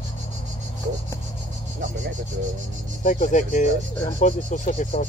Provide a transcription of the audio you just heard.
Boh. No, per me questo è Sai cos'è che è un po' il discorso che stavo